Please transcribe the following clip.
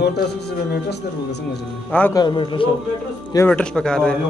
نور تاسو څه میټرس درکړو که څنګه چل دی؟ او که میټرس، یو میټرس پکار دی.